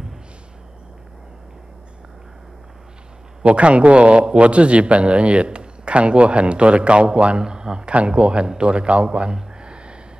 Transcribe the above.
我看过，我自己本人也看过很多的高官啊，看过很多的高官。